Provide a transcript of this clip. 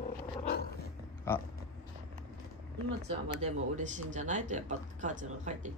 あ。まちゃんはでも嬉しいんじゃないと、やっぱ母ちゃんが帰ってき